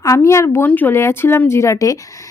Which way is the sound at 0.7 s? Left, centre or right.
Left.